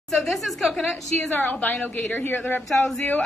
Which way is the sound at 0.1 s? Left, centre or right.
Centre.